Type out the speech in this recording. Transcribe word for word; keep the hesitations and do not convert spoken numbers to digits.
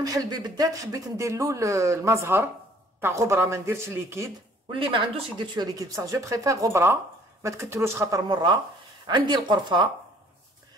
المحلبي بالذات حبيت ندير له المزهر تاع غبرة، ما نديرش liquide، واللي ما عندوش يدير شوية liquide، بصح je préfère غبرة، ما تكتروش خاطر مرة. عندي القرفه.